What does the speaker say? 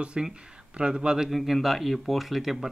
సింగ్ ప్రతిపాదకం కింద ఈ పోస్టులు అయితే.